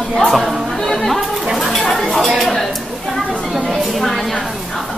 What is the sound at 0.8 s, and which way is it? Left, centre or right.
Music, centre.